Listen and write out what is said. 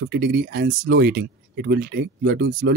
50 degree and slow heating. It will take, you have to slowly.